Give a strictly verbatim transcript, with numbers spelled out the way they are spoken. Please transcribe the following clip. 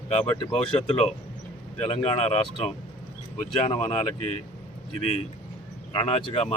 కాబట్టి భవిష్యత్తులో తెలంగాణ రాష్ట్రం ఉద్యానవనాలకి ఇది కణాచిగా.